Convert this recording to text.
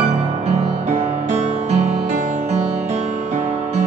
(no speech)